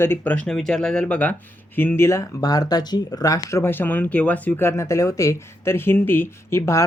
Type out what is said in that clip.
कधी प्रश्न विचारला जाईल बघा, हिंदीला भारताची राष्ट्रभाषा म्हणून केव्हा स्वीकारण्यात आले होते? तर हिंदी ही